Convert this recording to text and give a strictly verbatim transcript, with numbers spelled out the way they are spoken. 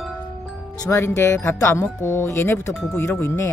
주말인데 밥도 안 먹고 얘네부터 보고 이러고 있네요.